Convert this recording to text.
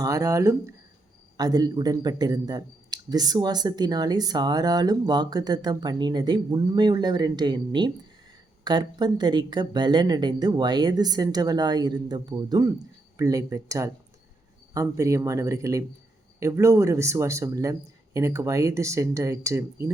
சாராளும் அதில் உடன்பட்டிருந்தாள். விசுவாசத்தினாலே சாராளும் வாக்குத்தத்தம் பண்ணினதை உண்மையுள்ளவர் என்று எண்ணி கர்ப்பந்தரிக்க பலனடைந்து வயது சென்றவளாயிருந்த போதும் பிள்ளை பெற்றாள். ஆம் பிரியமானவர்களே, எவ்வளோ ஒரு விசுவாசம் இல்லை! எனக்கு வயது சென்றாயிற்று,